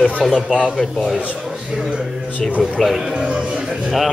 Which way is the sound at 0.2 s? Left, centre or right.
Centre.